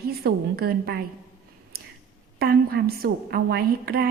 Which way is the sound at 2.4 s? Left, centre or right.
Right.